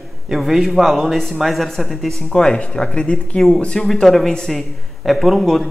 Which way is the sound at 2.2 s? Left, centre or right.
Centre.